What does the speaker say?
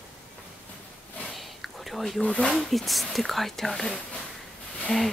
これは鎧率って書いてある。